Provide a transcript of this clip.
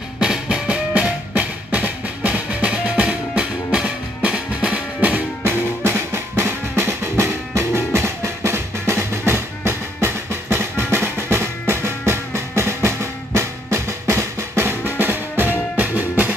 (no speech)